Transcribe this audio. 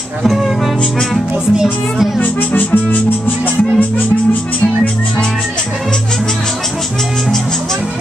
They stay still.